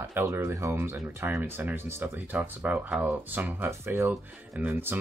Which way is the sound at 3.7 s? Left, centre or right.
Right.